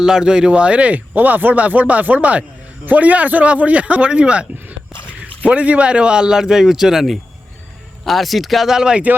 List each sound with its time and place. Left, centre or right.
0.0 s speech: centre